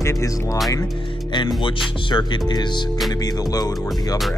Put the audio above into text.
Is line and which circuit is going to be the load or the other.